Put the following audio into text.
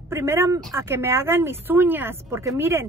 Primero a que me hagan mis uñas, porque miren,